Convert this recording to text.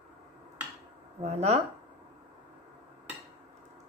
Voilà.